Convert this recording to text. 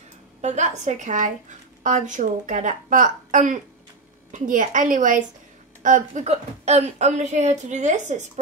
But that's okay. I'm sure we'll get it. But yeah, anyways, we got I'm gonna show you how to do this. It's